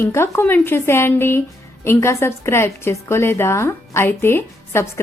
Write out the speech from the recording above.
ఇంకా కామెంట్ చేసేయండి. ఇంకా సబ్స్క్రైబ్ చేసుకోలేదా? అయితే సబ్స్క్రైబ్.